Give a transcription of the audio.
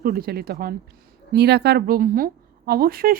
পরিচালিত হন। নিরাকার ব্রহ্ম অবশ্যই।